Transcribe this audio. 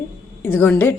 ఇదిగోండి.